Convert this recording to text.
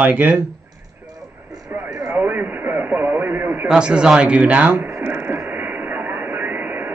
Xiegu. That's the Xiegu now.